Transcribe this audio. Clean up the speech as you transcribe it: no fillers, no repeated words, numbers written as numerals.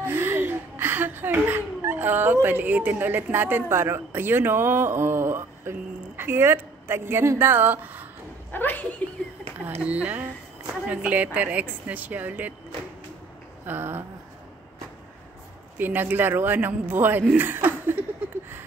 Oh, paliitin ulit natin para, ayun oh, ang cute, ang ganda oh. Ala, nag-letter X na siya ulit. Ah, pinaglaruan ng buwan.